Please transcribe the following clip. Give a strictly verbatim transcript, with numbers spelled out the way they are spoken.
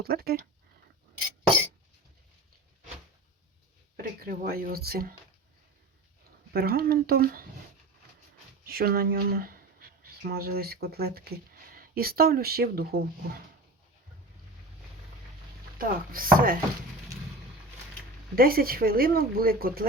Котлетки. Прикриваю оцим пергаментом, що на ньому смажились котлетки, і ставлю ще в духовку. Так, все. десять хвилинок були котлетки.